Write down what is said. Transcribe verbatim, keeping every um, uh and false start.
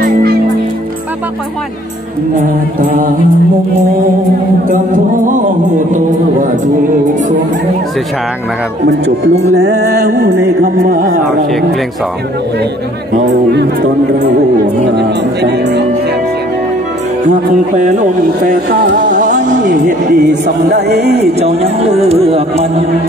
ป้าป้าคอยห้อน หน้าตาโมโม กับพ่อโตว่าถูกสม เสียช้างนะครับ มันจบลงแล้วในคำว่า เอาเช็คเพลงสอง เอาตอนเราห่างกัน หักแปรลมแปรตายเหตุดีสำใดเจ้ายังเลือกมัน